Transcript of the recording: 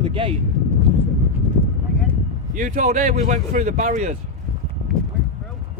The gate. You told her we went through the barriers.